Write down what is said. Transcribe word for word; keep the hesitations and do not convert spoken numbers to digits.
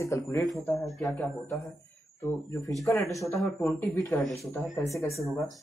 Calculate होता है, क्या क्या होता है। तो जो फिजिकल एड्रेस होता है वो ट्वेंटी बिट का एड्रेस होता है। कैसे कैसे होगा?